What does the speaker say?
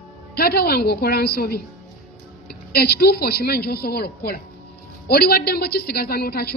Taata wange okola nsobi. Ekituufu okimanyi ky'osobola okukola. Oli waddembe okisigaza.